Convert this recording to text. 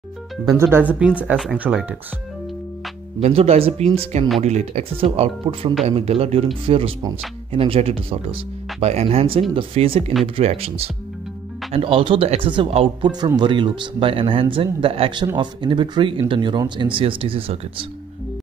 Benzodiazepines as anxiolytics. Benzodiazepines can modulate excessive output from the amygdala during fear response in anxiety disorders by enhancing the phasic inhibitory actions, and also the excessive output from worry loops by enhancing the action of inhibitory interneurons in CSTC circuits.